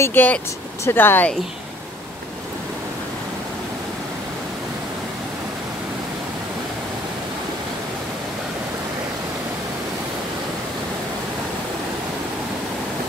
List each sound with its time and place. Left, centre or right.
0.0 s speech: left